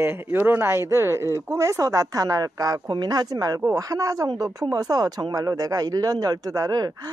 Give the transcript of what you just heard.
요런 아이들 꿈에서 나타날까 고민하지 말고 하나 정도 품어서 정말로 내가 1년 12달을.